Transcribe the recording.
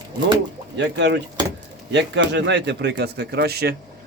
Ну, як кажуть, як каже, знаєте, приказка, краще.